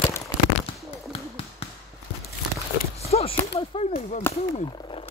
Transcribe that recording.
Stop shooting my phone over, I'm filming.